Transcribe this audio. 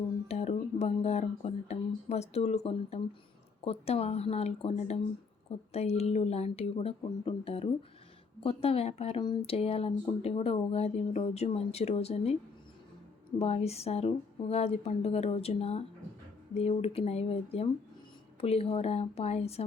ఉంటారు. బంగారం కొనటం, వస్తువులు కొనటం, కొత్త వాహనాలు కొనడం, కొత్త ఇల్లు లాంటివి కూడా కొంటుంటారు. కొత్త వ్యాపారం చేయాలనుకుంటే కూడా ఉగాది రోజు మంచి రోజని భావిస్తారు. ఉగాది పండుగ రోజున దేవుడికి నైవేద్యం పులిహోర, పాయసం.